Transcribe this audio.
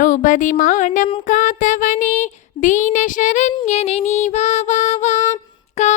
திரௌபதி மானம் காத்தவனே தீன சரண்யனே நீ வா வா வா.